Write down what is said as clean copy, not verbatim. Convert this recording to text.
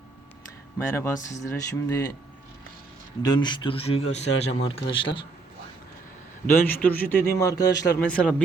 Merhaba, sizlere şimdi dönüştürücüyü göstereceğim arkadaşlar. Dönüştürücü dediğim arkadaşlar, mesela.